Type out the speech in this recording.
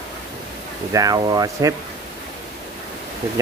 Dao xếp.